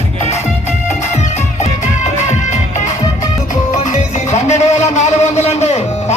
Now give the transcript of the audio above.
12,400 అండి.